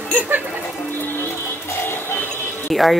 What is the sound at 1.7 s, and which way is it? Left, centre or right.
Music, left.